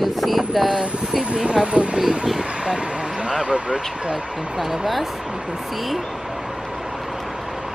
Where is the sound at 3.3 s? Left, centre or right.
Right.